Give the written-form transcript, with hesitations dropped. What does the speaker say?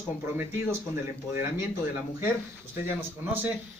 Comprometidos con el empoderamiento de la mujer. Usted ya nos conoce.